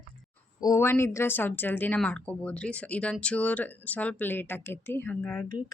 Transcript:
Oven ಇದ್ರೆ ಸ್ವಲ್ಪ ಜಲ್ದಿನ ಮಾಡ್ಕೋಬೋದು ರೀ. ಸೊ ಇದೊಂದು ಚೂರು ಸ್ವಲ್ಪ ಲೇಟ್ ಆಕೈತಿ, ಹಾಗಾಗಿ.